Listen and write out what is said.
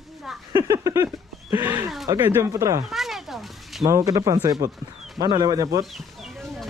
Oke, jom Putra. Mana itu? Mau ke depan saya, Put. Mana lewatnya, Put?